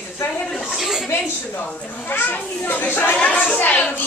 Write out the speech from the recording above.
Wij hebben een groep mensen nodig. Waar zijn die dan? Waar zijn die?